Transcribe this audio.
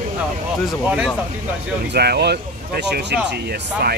这是什么地方？不知，我在想是不是会使。